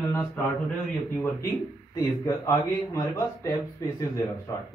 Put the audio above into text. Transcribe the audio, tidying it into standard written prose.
मिलना स्टार्ट हो जाए और ये अपनी वर्किंग तेज कर, आगे हमारे पास टैब स्पेसेस देना स्टार्ट।